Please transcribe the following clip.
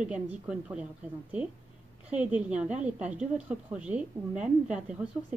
Gamme d'icônes pour les représenter, créer des liens vers les pages de votre projet ou même vers des ressources.